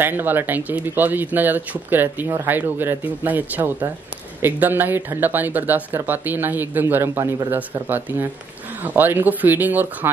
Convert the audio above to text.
Sand वाला tank चाहिए, because ये जितना ज़्यादा छुप के रहती हैं और हाइड होकर रहती हैं उतना ही अच्छा होता है। एकदम ना ही ठंडा पानी बर्दाश्त कर पाती हैं, ना ही एकदम गर्म पानी बर्दाश्त कर पाती हैं। और इनको फीडिंग और खाने।